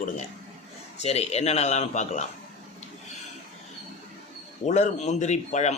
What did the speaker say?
கொடுங்க. சரி, என்னென்னலாம்னு பார்க்கலாம். உலர் முந்திரி பழம்.